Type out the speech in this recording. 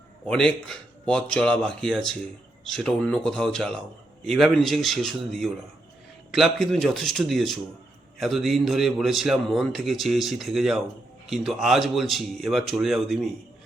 অনেক পথ চলা বাকি আছে, সেটা অন্য কোথাও চালাও। এইভাবে নিজেকে শেষ হতে দিও না। ক্লাবকে তুমি যথেষ্ট দিয়েছো। এতদিন ধরে বলেছিলাম মন থেকে চেয়েছি থেকে যাও, কিন্তু আজ বলছি এবার চলে যাও দিমি।